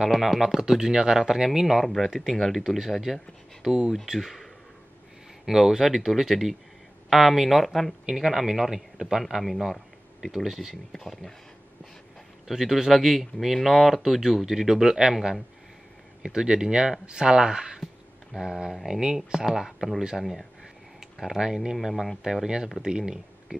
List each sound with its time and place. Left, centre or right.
0.0 s speech: centre
8.0 s speech: centre
12.4 s speech: centre
18.7 s speech: centre
18.9 s speech: centre
21.7 s speech: centre